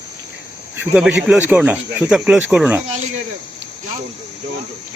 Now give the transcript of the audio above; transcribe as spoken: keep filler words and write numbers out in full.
সুতা বেশি ক্লোজ করো না, সুতা ক্লোজ করো না। Don't worry, don't worry.